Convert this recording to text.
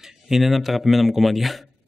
Είναι ένα από τα αγαπημένα μου κομμάτια.